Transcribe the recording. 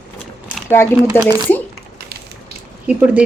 రాగి ముద్ద వేసి ఇప్పుడు దీన్ని